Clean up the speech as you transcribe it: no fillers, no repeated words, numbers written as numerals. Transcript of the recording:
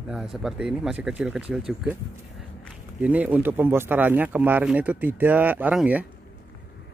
Nah, seperti ini masih kecil-kecil juga. Ini untuk pembosterannya kemarin itu tidak bareng ya.